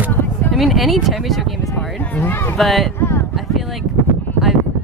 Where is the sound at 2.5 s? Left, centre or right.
Centre.